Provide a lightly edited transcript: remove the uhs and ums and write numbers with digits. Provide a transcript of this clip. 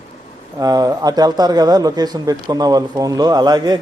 అటు వెళ్తారు కదా లొకేషన్ పెట్టుకున్న వాళ్ళ ఫోన్లో. అలాగే.